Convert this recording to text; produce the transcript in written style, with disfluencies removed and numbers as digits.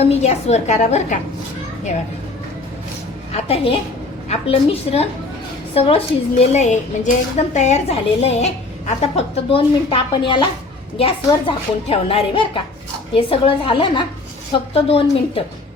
कमी गॅसवर करा बरं का. हे बघा, आता हे आपलं मिश्रण सगळं शिजलेलं आहे, म्हणजे एकदम तयार झालेलं आहे. आता फक्त 2 मिनटं आपण याला गॅसवर झाकून ठेवणार आहे बरं का. हे सगळं झालं ना, फक्त 2 मिनटं.